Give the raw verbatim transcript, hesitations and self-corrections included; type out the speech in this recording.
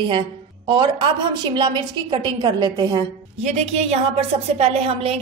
हैं। और अब हम शिमला मिर्च की कटिंग कर लेते हैं। ये देखिए, यहाँ पर सबसे पहले हम लेंगे।